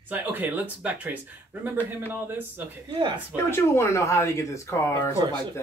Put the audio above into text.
It's like, okay, let's backtrace. Remember him and all this? Okay. Yeah. Yeah, but you would want to know how to get this car and stuff like that.